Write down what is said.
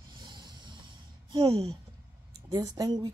This thing we